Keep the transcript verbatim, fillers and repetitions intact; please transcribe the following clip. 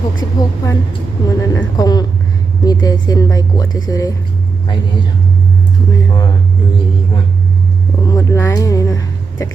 หกสิบหกพันมื้อนั้นนะคงมีแต่เซ็นใบกวดซื่อๆเด้ ไปนี้จ้ะ แม่ เพราะว่าอยู่นี่ห่วย หมดหลายอันนี้นะจัก.